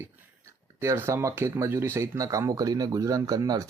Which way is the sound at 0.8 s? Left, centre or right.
Right.